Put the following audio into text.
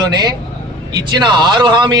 ఇచ్చిన 6 హామీ.